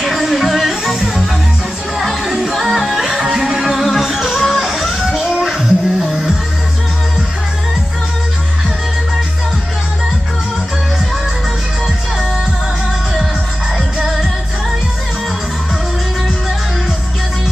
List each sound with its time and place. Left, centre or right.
0.0 s music: centre
13.9 s music: centre